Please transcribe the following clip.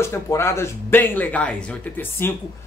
Temporadas bem legais. Em 85,